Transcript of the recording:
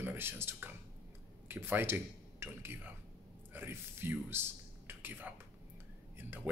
Generations to come. Keep fighting, don't give up. Refuse to give up. In the